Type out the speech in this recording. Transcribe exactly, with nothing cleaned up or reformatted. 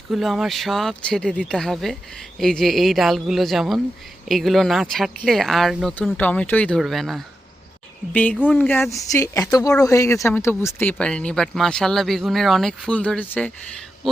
এগুলো আমার সব ছেটে দিতে হবে। এই যে এই ডালগুলো যেমন, এগুলো না ছাটলে আর নতুন টমেটোই ধরবে না। বেগুন গাছ যে এত বড় হয়ে গেছে আমি তো বুঝতেই পারিনি, বাট মাশাল্লাহ বেগুনের অনেক ফুল ধরেছে।